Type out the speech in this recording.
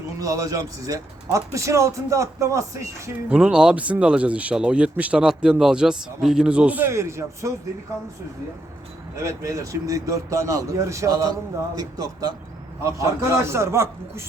Bunu da alacağım size. 60'ın altında atlamazsa hiçbir şey bilmiyorum. Bunun abisini de alacağız inşallah. O 70 tane atlayanı da alacağız. Tamam. Bunu Bilginiz olsun. da vereceğim. Söz, delikanlı sözü ya. Evet beyler, şimdi 4 tane aldık. Alan Yarışı atalım da abi. TikTok'tan. Akşam Arkadaşlar bak bu kuş.